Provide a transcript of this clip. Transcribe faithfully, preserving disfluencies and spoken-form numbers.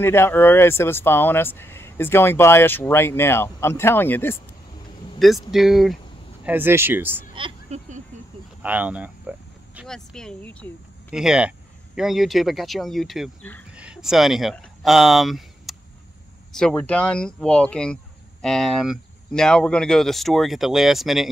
Pointed out earlier, I said was following us, is going by us right now. I'm telling you, this this dude has issues. I don't know, but he wants to be on YouTube. Yeah, you're on YouTube. I got you on YouTube. So anywho, um, so we're done walking, and now we're gonna go to the store, get the last minute.